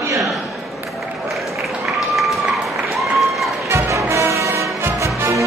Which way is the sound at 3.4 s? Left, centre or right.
Centre.